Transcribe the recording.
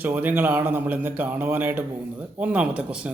ചോദ്യങ്ങളാണ് നമ്മൾ ഇന്ന് കാണുവാനായിട്ട് പോകുന്നത്. ഒന്നാമത്തെ ക്വസ്റ്റ്യൻ.